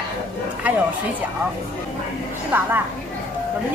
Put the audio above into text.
还有水饺，吃饱了，我们。